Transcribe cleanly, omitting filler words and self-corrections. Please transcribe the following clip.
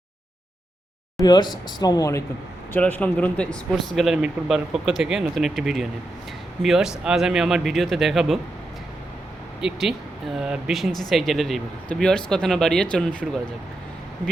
Viewers, আসসালামু আলাইকুম। চলে আসলাম দুরন্ত স্পোর্টস গ্যালারি মিরপুর বারের পক্ষ থেকে নতুন একটি ভিডিও নিয়ে। ভিউয়ার্স, আজ আমি আমার ভিডিওতে দেখাবো একটি 20 ইঞ্চি সাইকেলের রিভিউ। তো ভিউয়ার্স, কথা না বাড়িয়ে চলুন শুরু করা যাক।